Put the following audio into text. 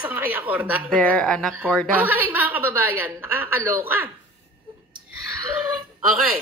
Nga kay Acorda. There, Anacorda. Okay, mga kababayan, nakakaloka. Okay.